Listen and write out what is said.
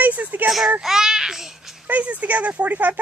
Faces together. Faces together, 45